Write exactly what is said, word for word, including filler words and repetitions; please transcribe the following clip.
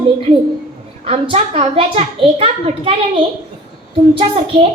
लेखणीत, आमच्या काव्याच्या एका फटकाऱ्याने तुमच्यासारखे.